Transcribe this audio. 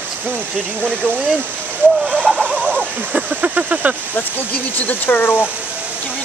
It's food, so do you want to go in? Let's go give you to the turtle. Give you.